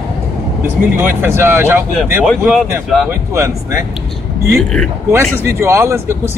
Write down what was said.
2008, faz já algum tempo, 8 anos, já. 8 anos, né? E com essas videoaulas eu consegui.